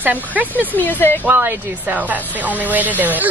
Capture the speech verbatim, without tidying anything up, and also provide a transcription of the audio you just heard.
Some Christmas music while I do so. That's the only way to do it.